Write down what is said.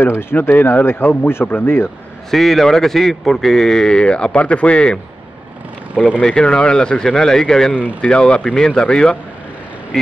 Los vecinos te deben haber dejado muy sorprendidos. Sí, la verdad que sí, porque aparte fue, por lo que me dijeron ahora en la seccional ahí, que habían tirado gas pimienta arriba.